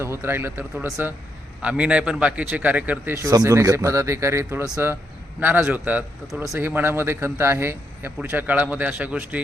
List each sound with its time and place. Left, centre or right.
0.0 s speech: right
1.6 s a man's voice: centre
3.3 s speech: right
5.4 s a man's voice: right